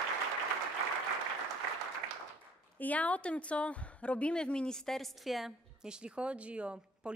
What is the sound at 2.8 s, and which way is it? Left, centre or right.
A woman's voice, left.